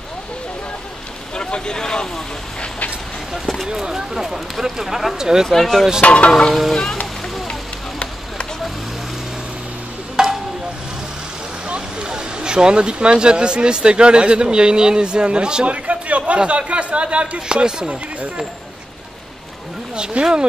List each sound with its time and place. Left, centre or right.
1.3 s speech: left
3.6 s speech: centre
5.5 s speech: centre
6.0 s frying: left
6.7 s speech: centre
10.2 s a sound: centre
11.6 s speech: right
15.6 s speech: right
20.2 s speech: right